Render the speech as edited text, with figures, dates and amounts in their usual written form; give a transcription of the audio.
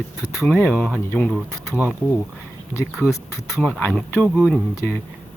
두툼해요. 한 이 정도 두툼하고, 이제 그 두툼한 안쪽은 이제